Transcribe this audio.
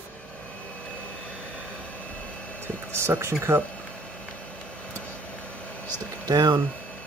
Take the suction cup, stick it down.